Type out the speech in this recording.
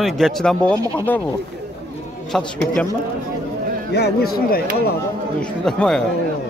Gachidan bo'lganmi, qanday bu? Chatishib ketganmi? Ya bu shunday, Allohdan. Bu shundaymi?